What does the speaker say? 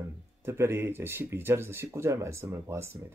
특별히 이제 12절에서 19절 말씀을 보았습니다.